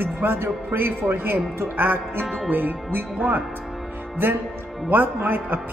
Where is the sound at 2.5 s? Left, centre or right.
Right.